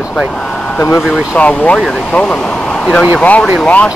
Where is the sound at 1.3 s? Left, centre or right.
Left.